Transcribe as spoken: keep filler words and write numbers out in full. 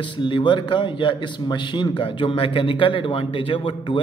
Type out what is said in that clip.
इस लीवर का या इस मशीन का जो मैकेनिकल एडवांटेज है वो।